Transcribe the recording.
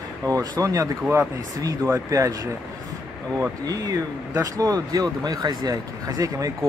Вот, что он неадекватный, с виду опять же. Вот, и дошло дело до моей хозяйки, хозяйки моей комнаты.